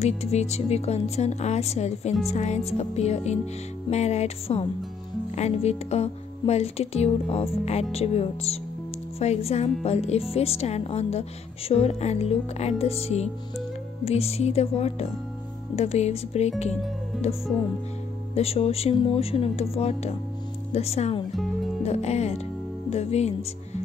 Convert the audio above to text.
With which we concern ourselves in science appear in myriad form and with a multitude of attributes. For example, if we stand on the shore and look at the sea, we see the water, the waves breaking, the foam, the swooshing motion of the water, the sound, the air, the winds.